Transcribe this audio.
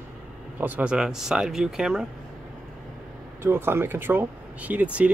Also has a side view camera, dual climate control, heated seating.